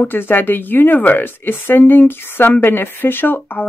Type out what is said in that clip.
Notice that the universe is sending some beneficial